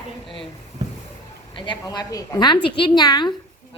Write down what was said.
เออ อันยับออกมาพี่ งามสิกินหยัง